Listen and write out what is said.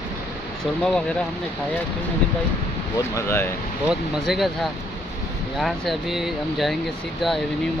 Shawarma वगैरह हमने खाया, क्यों नदीम भाई? बहुत मज़ा है, बहुत मज़े का था। यहाँ से अभी हम जाएंगे सीधा एवेन्यू।